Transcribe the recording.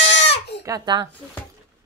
Gata.